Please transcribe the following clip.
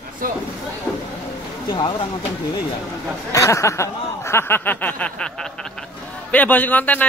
Masuk. Cah, orang nonton dhewe ya. Piye bos konten?